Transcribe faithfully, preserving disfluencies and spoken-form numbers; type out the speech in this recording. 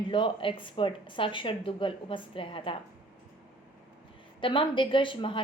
લો expert સાક્ષર Duggal ઉપસ્થિત રહ્યા હતા. તમામ દિગ્ગજ મહાન.